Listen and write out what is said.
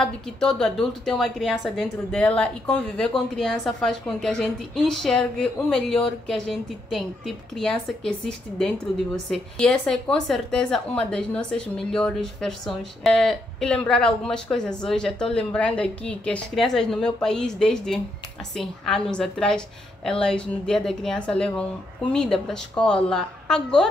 Sabe que todo adulto tem uma criança dentro dela e conviver com criança faz com que a gente enxergue o melhor que a gente tem, tipo criança que existe dentro de você. E essa é com certeza uma das nossas melhores versões. E lembrar algumas coisas hoje, estou lembrando aqui que as crianças no meu país, desde assim, anos atrás, elas no dia da criança levam comida para a escola. Agora